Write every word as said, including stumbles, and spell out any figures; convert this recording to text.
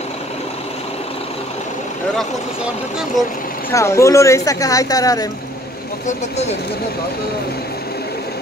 Հեռախոսս անջատեմ, որ Հա, բոլորը հեսա կհայտարարեմ։ Արդեն մտել եմ, ես հայտարարեմ։